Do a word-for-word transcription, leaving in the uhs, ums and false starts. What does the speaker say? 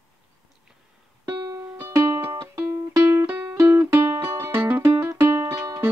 (no speech)